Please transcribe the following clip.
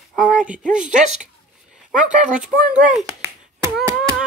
Alright, here's the disc. Okay, it's born gray.